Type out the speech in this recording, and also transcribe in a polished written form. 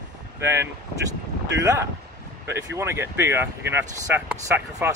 then just do that. But if you want to get bigger, you're going to have to sacrifice.